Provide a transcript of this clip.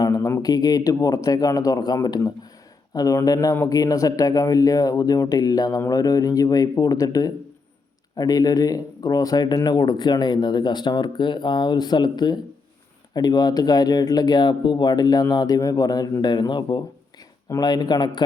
നമുക്ക് ഈ ഗേറ്റ് പുറത്തേക്കാണ് തുറക്കാൻ പറ്റുന്നത്. അതുകൊണ്ട് തന്നെ നമുക്ക് ഇതിനെ സെറ്റാക്കാൻ വലിയ ബുദ്ധിമുട്ടില്ല. നമ്മളൊരു 1 ഇഞ്ച് പൈപ്പ് കൊടുത്തിട്ട് അടിയിലൊരു ക്രോസായിട്ട് തന്നെ കൊടുക്കുകയാണ് ചെയ്യുന്നത്. കസ്റ്റമർക്ക് ആ ഒരു സ്ഥലത്ത് അടിഭാഗത്ത് കാര്യമായിട്ടുള്ള ഗ്യാപ്പ് പാടില്ല എന്ന് ആദ്യമേ പറഞ്ഞിട്ടുണ്ടായിരുന്നു. അപ്പോൾ നമ്മളതിന് കണക്കാ.